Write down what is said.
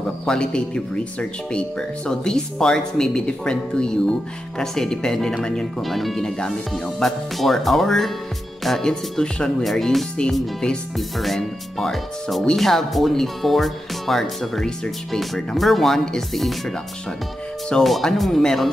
A qualitative research paper. So these parts may be different to you kasi depende naman yun kung anong ginagamit nyo. But for our institution, we are using these different parts. So we have only four parts of a research paper. Number one is the introduction. So anong meron